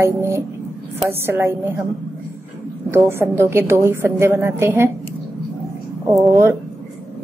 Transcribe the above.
में फर्स्ट सिलाई में हम दो फंदों के दो ही फंदे बनाते हैं और।